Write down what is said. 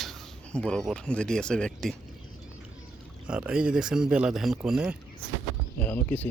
বরাবর যেটি আছে ব্যক্তি। আর এই যে দেখছেন বেলা দেখেন কোণে এখনো কিছু।